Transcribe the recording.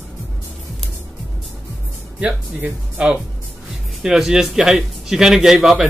Yep, you can. Oh, you know, she kind of gave up and